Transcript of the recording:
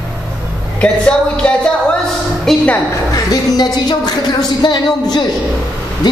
كتساوي 3 أس 2. خديت النتيجة ودخلت الأس 2 عليهم بجوج.